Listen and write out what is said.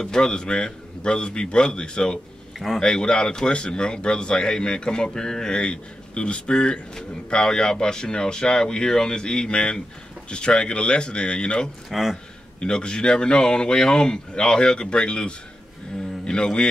Brothers, man. Brothers be brotherly. So, hey, without a question, bro. Brothers like, hey, man, come up here. Hey, through the spirit and power y'all by Shimmy Shai. We here on this E, man. Just trying to get a lesson in, you know? You know, because you never know. On the way home, all hell could break loose. You know, we